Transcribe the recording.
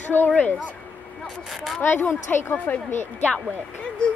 Sure is. Where do you want to take off over me at Gatwick?